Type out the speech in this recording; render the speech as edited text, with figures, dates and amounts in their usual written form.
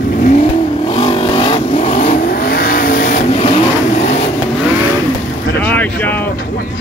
All right, y'all.